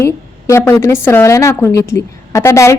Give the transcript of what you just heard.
या पद्धतीने सरळ लाईन आखून घेतली. आता डायरेक्ट.